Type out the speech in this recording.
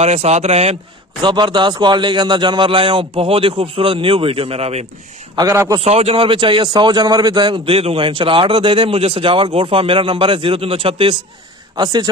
हमारे साथ रहे। जबरदस्त क्वालिटी के अंदर जानवर लाया हूँ, बहुत ही खूबसूरत न्यू वीडियो मेरा भी। अगर आपको 100 जानवर भी चाहिए, 100 जानवर भी दे दूंगा इंशाल्लाह। ऑर्डर दे दें मुझे। सजावल गोट फार्म, मेरा नंबर है 0336 80।